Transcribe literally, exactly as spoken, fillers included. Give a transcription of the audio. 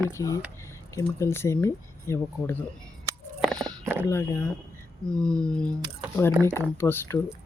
Chemicals ఏమీ ఇవ్వకూడదు. ఇలాగా వర్మీ కంపోస్టు.